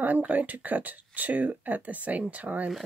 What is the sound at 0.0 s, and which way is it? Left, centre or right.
Speech, right.